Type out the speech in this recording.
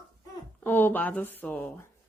어, 맞았어.